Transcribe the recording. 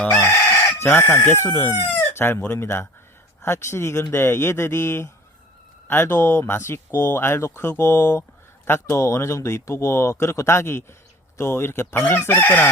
정확한 개수는 잘 모릅니다. 확실히 근데 얘들이 알도 맛있고 알도 크고 닭도 어느 정도 이쁘고, 그리고 닭이 또 이렇게 방정스럽거나.